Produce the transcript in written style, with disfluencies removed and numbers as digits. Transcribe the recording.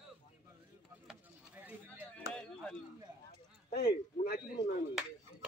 ஏய், உன்னை அடிச்சு போடுவேன் நான்.